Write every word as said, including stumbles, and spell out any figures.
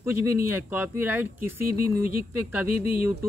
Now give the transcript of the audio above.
कुछ भी नहीं है। कॉपीराइट किसी भी म्यूजिक पे कभी भी यूट्यूब।